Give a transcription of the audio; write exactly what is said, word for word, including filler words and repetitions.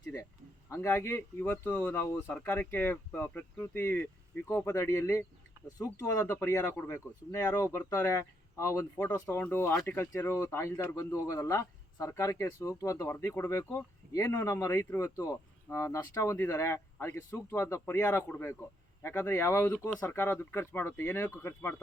ಇದೆ. ಹಂಗಾಗಿ ಇವತ್ತು ನಾವು ಸರ್ಕಾರಕ್ಕೆ ಪ- ಪ್ರಕೃತಿ ವಿಕೋಪದ ಅಡಿಯಲ್ಲಿ ಸೂಕ್ತವಾದಂಥ ಪರಿಹಾರ ಕೊಡಬೇಕು. ಸುಮ್ಮನೆ ಯಾರೋ ಬರ್ತಾರೆ, ಆ ಒಂದು ಫೋಟೋಸ್ ತೊಗೊಂಡು ಹಾರ್ಟಿಕಲ್ಚರು ತಹಶೀಲ್ದಾರ್ ಬಂದು ಹೋಗೋದಲ್ಲ. ಸರ್ಕಾರಕ್ಕೆ ಸೂಕ್ತವಾದ ವರದಿ ಕೊಡಬೇಕು. ಏನು ನಮ್ಮ ರೈತರು ಇವತ್ತು ಆ, ನಷ್ಟ ಹೊಂದಿದ್ದಾರೆ, ಅದಕ್ಕೆ ಸೂಕ್ತವಾದ ಪರಿಹಾರ ಕೊಡಬೇಕು. ಯಾಕಂದರೆ ಯಾವ್ಯಾವುದಕ್ಕೂ ಸರ್ಕಾರ ದುಡ್ಡು ಖರ್ಚು ಮಾಡುತ್ತೆ, ಏನೇನಕ್ಕೂ ಖರ್ಚು ಮಾಡ್ತಾರೆ.